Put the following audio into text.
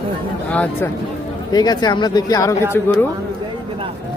আচ্ছা ঠিক আছে, আমরা দেখি আরো কিছু গরু।